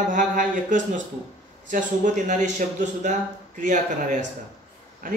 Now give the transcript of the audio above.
भाग हा एकच नसतो, त्याच्यासोबत येणारे शब्दसुद्धा क्रिया करणारे असतात. आणि